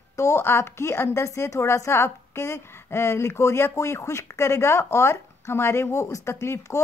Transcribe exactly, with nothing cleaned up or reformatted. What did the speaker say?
तो आपकी अंदर से थोड़ा सा आपके लिकोरिया को ये खुश्क करेगा और हमारे वो उस तकलीफ़ को।